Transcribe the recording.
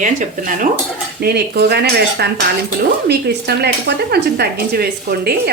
అని చెప్తున్నాను. నేను ఎక్కువగానే వేస్తాను తాలింపులు, మీకు ఇష్టం లేకపోతే కొంచెం తగ్గించి వేసుకోండి.